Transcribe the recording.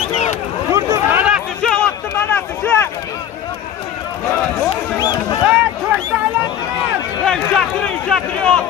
Ko'rdim, manasi o'sha otni, manasi o'sha. Ey, ushlab turing, ushlab turing.